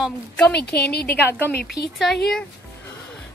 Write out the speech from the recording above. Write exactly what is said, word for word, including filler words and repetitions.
Um, gummy candy. They got gummy pizza here.